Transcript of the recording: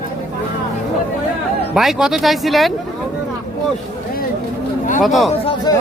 ভাই কত চাইছিলেন? কত?